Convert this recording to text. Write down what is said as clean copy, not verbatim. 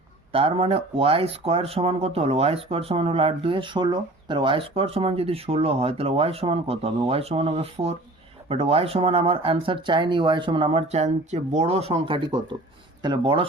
তার মানে Y square সমান কত হলো? ওয়াই স্কোয়ার সমান হলো 8 দুয়ে 16। তাহলে ওয়াই স্কোয়ার সমান যদি 16 হয়, তাহলে ওয়াই সমান কত হবে? ওয়াই সমান হবে 4। বাট ওয়াই সমান আমার অ্যান্সার চাইনি, ওয়াই সমান আমার চাইছে বড় সংখ্যাটি কত। তাহলে বড়।